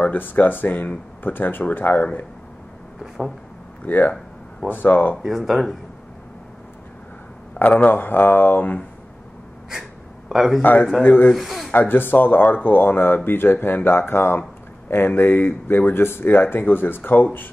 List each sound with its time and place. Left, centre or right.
0.0 s speech: left
3.0 s speech: centre
3.8 s speech: left
5.2 s speech: centre
7.6 s a sound: left
7.9 s speech: left
10.3 s a man's voice: centre
10.6 s speech: left
11.3 s speech: centre
11.7 s speech: left